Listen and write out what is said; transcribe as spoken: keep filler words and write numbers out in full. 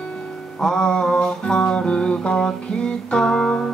ああ春が来た。